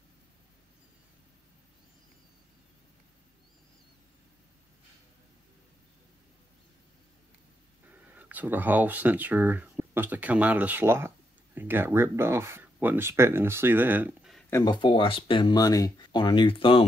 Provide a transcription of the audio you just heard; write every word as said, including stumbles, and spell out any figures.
So the Hall sensor must have come out of the slot and got ripped off. Wasn't expecting to see that. And before I spend money on a new thumb